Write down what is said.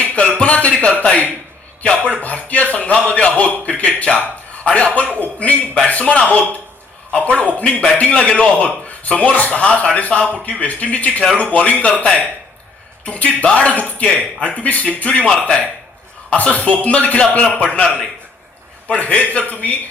कल्पना तरी करता येईल की आपण भारतीय संघामध्ये आहोत क्रिकेटच्या आणि आपण ओपनिंग बॅट्समन आहोत, आपण ओपनिंग बॅटिंगला गेलो आहोत, समोर 6-6.5 फुटी वेस्ट इंडिजचे खेळाडू बॉलिंग करतायत, तुमची दाढ दुखतेय आणि तुम्ही सेंचुरी मारताय, असं स्वप्न देखील आपल्याला पडणार नाही. पण हेच जर तुम्ही